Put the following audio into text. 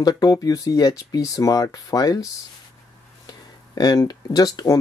On the top you see HP Smart Files, and just on